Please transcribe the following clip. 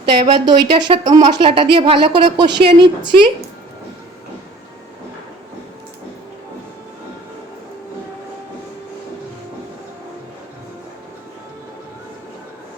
তো এবার দইটার সাথে মশলাটা দিয়ে ভালো করে কষিয়ে নিচ্ছি।